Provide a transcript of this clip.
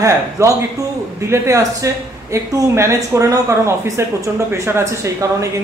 হ্যাঁ, ব্লগ একটু ডিলেতে আসছে, একটু ম্যানেজ করে নাও, কারণ অফিসের প্রচণ্ড প্রেশার আছে, সেই কারণে।